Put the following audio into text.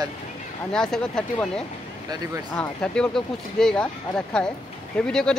और नया साल का 31 है। 31। हाँ, 31 को कुछ देगा और रखा है। तो वीडियो को।